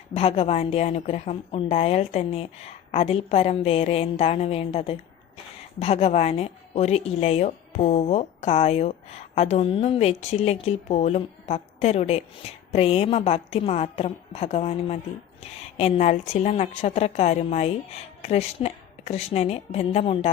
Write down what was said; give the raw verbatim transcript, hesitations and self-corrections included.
ഭഗവാന്റെ അനുഗ്രഹം ഉണ്ടായാൽ തന്നെ അതിൽ പരം വേറെ എന്താണ് വേണ്ടത്? ഭഗവാന് ഒരു ഇലയോ പൂവോ കായോ അതൊന്നും വെച്ചില്ലെങ്കിൽ പോലും ഭക്തരുടെ പ്രേമഭക്തി മാത്രം ഭഗവാന് മതി. എന്നാൽ ചില നക്ഷത്രക്കാരുമായി കൃഷ്ണ കൃഷ്ണന് ബന്ധമുണ്ടാ.